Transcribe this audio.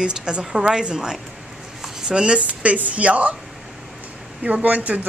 Used as a horizon line. So in this space here, you are going to